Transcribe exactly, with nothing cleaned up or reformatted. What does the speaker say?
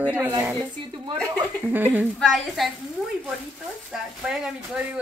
Regalo. See you tomorrow. Vaya, están muy bonitos. Vayan a mi código.